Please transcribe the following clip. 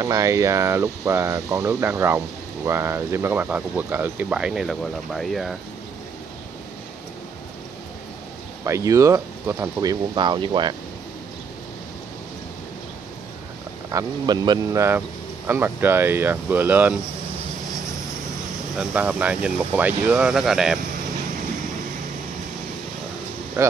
Nay lúc con nước đang ròng và Jim đang có mặt tại khu vực ở cái bãi này là gọi là bãi dứa của thành phố biển Vũng Tàu nha các bạn. Ánh bình minh, ánh mặt trời vừa lên nên ta hôm nay nhìn một cái bãi dứa rất là đẹp, rất là.